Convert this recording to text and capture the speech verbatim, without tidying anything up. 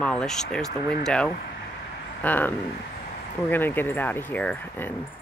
Demolished. There's the window. Um, we're gonna get it out of here and